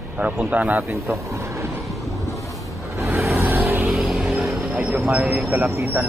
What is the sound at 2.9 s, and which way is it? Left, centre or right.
Vehicle, right.